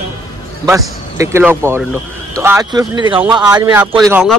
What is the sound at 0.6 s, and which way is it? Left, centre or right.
Speech, centre.